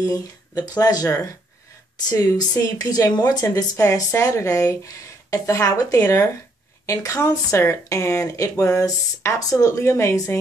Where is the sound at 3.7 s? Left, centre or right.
Left.